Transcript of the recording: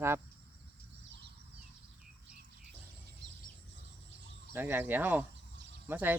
ครับ หลังจากที่เรา มาใส่